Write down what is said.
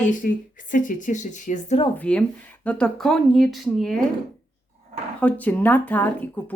Jeśli chcecie cieszyć się zdrowiem, no to koniecznie chodźcie na targ i kupujcie.